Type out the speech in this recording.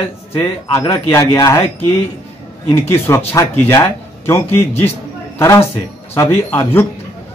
से आग्रह किया गया है कि इनकी सुरक्षा की जाए, क्योंकि जिस तरह से सभी अभियुक्त।